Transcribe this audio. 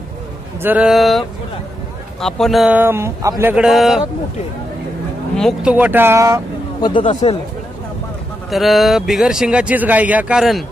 जर आपण आपल्याकडं मुक्त गोठा पद्धत असेल तर बिगर शिंगाचीच गाय घ्या, कारण.